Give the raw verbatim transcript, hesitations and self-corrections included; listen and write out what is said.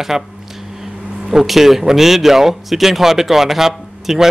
นะครับ โอเค วันนี้เดี๋ยวซีเก้งทอยไปก่อนนะครับ ทิ้งไว้